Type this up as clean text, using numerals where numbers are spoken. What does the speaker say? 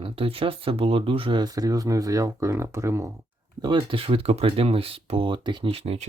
На той час це було дуже серйозною заявкою на перемогу. Давайте швидко пройдемось по технічній.